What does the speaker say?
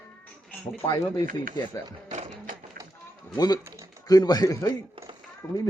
ผมไปเมื่อปี47อ่ะ โอ้ยมันขึ้นไปเฮ้ย ตรงนี้